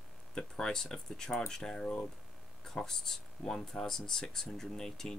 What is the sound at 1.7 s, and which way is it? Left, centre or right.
Speech, left.